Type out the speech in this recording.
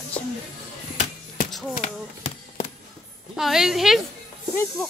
Tutorial. Oh, here's what.